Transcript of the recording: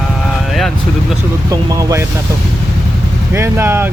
Ayan, sunog na sunog tong mga wire na to. Ngayon na.